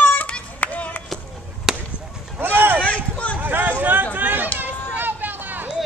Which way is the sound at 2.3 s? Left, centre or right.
Right.